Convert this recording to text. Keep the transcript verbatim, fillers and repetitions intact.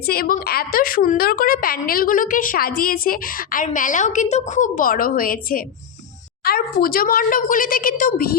এবং এত সুন্দর করে প্যান্ডেলগুলোকে সাজিয়েছে, আর মেলাও কিন্তু খুব বড় হয়েছে। আর পুজো মণ্ডপগুলিতে কিন্তু।